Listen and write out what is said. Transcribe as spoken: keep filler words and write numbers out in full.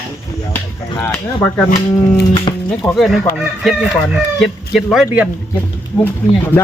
เออประกัน นี่ขอเกินนี่ก่อนเจ็ดนี่ก่อนเจ็ดเจ็ดร้อยเดือนเจ็ดมุกนี่ก่อน.